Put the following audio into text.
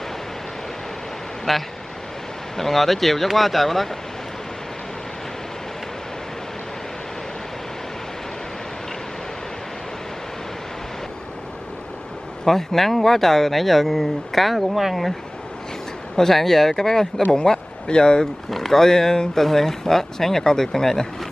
Đây, mà ngồi tới chiều chắc quá trời quá đất. Thôi nắng quá trời, nãy giờ cá cũng ăn nữa. Thôi sáng về các bác ơi, đói bụng quá. Bây giờ coi tình hình đó, sáng giờ câu được từng này nè.